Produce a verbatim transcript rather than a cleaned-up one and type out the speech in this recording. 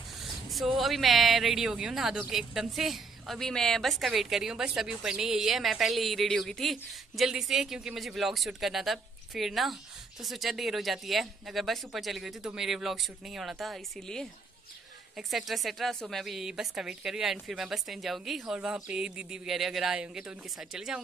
सो, अभी मैं रेडी हो गई हूँ नहा धो के एकदम से। अभी मैं बस का वेट कर रही हूँ, बस अभी ऊपर नहीं आई है। मैं पहले ही रेडी हो गई थी जल्दी से क्योंकि मुझे व्लॉग शूट करना था फिर ना, तो सोचा देर हो जाती है, अगर बस ऊपर चली गई थी तो मेरे व्लॉग शूट नहीं होना था, इसीलिए एक्सेट्रा एक्सेट्रा। सो मैं अभी बस का वेट कर रही हूँ एंड फिर मैं बस स्टैंड जाऊँगी और वहाँ पे दीदी वगैरह अगर आए होंगे तो उनके साथ चले जाऊँगी।